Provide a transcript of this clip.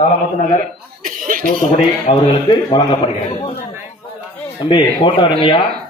தாளமுத்து நகர் தூத்துக்குடி அவர்களுக்கு வழங்கப்படுகிறது. தம்பி போட்டோ எடுங்கய்யா.